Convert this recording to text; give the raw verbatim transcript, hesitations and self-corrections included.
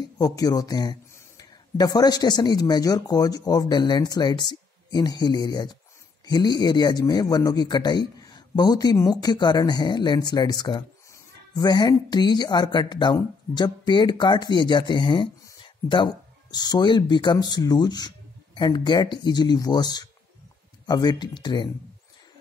Occur होते हैं। Deforestation is major cause of the landslides in hill areas. Hilly areas में वनों की कटाई बहुत ही मुख्य कारण है लैंडस्लाइड्स का। When trees are cut down, जब पेड़ काट दिए जाते हैं, the soil becomes loose and get easily wash away rain.